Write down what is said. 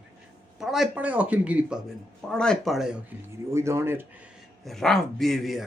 পাড়ায় পাড়ায় অখিলগিরি পাবেন, পাড়ায় পাড়ায় অখিলগিরি, ওই ধরনের রাফ বিহেভিয়ার।